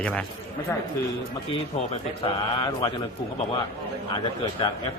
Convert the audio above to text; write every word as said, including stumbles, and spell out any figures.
ใช่ไหม ไม่ใช่คือเมื่อกี้โทรไปปรึกษาโรงพยาบาลเจริญกรุงเขาบอกว่าอาจจะเกิดจาก